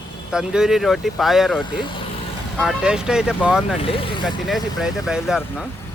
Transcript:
తందూరి రోటీ, పాయ రోటీ. ఆ టేస్ట్ అయితే బాగుందండి. ఇంకా తినేసి ఇప్పుడైతే బయలుదేరుతున్నాం.